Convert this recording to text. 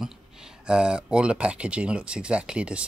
All the packaging looks exactly the